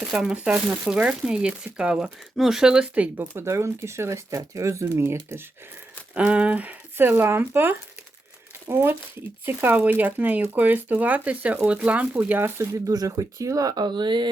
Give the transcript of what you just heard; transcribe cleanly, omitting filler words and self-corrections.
Така масажна поверхня є цікава. Ну, шелестить, бо подарунки шелестять, розумієте ж. Це лампа. От, і цікаво, як нею користуватися. От лампу я собі дуже хотіла, але.